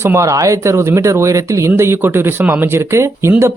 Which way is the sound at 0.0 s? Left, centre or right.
Right.